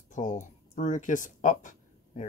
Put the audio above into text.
Pull Bruticus up. There